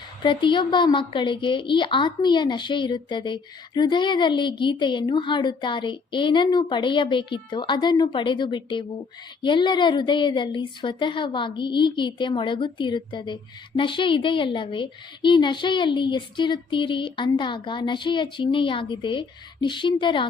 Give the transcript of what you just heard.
ಪ್ರತಿಯೊಬ್ಬ ಮಕ್ಕಳಿಗೆ ಈ ಆತ್ಮೀಯ ನಶೆ ಇರುತ್ತದೆ. ಹೃದಯದಲ್ಲಿ ಗೀತೆಯನ್ನು ಹಾಡುತ್ತಾರೆ. ಏನನ್ನು ಪಡೆಯಬೇಕಿತ್ತೋ ಅದನ್ನು ಪಡೆದು ಬಿಟ್ಟೆವು. ಎಲ್ಲರ ಹೃದಯದಲ್ಲಿ ಸ್ವತಃವಾಗಿ ಈ ಗೀತೆ ಮೊಳಗುತ್ತಿರುತ್ತದೆ. ನಶೆ ಇದೆಯಲ್ಲವೇ? ಈ ನಶೆಯಲ್ಲಿ ಎಷ್ಟಿರುತ್ತೀರಿ ಅಂದಾಗ ನಶೆಯ ಚಿಹ್ನೆಯಾಗಿದೆ. ನಿಶ್ಚಿಂತರಾಗಿ.